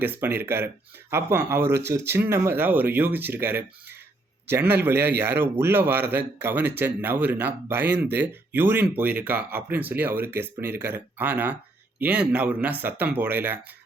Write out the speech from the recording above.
Guess பண்ணியிருக்காரு. அப்போ அவர் ஒரு சின்னதாக ஒரு யூகிச்சிருக்காரு. ஜன்னல் வழியாக யாரோ உள்ள வாரதை கவனிச்ச நவருனா பயந்து யூரின் போயிருக்கா அப்படின்னு சொல்லி அவர் கெஸ் பண்ணியிருக்காரு. ஆனால் ஏன் நவருனா சத்தம் போடலை?